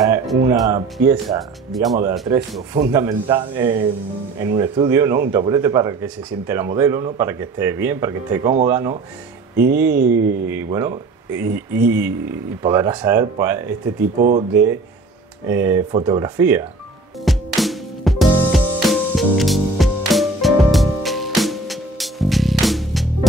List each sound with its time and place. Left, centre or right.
0.1 s speech: centre
14.2 s speech: right
15.4 s speech: centre
17.2 s music: centre